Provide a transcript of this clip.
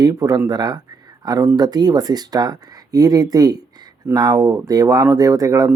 ಪುರಂದರ, ಅರುಂಧತಿ ವಸಿಷ್ಠ, ಈ ರೀತಿ ನಾವು ದೇವಾನುದೇವತೆಗಳನ್ನು.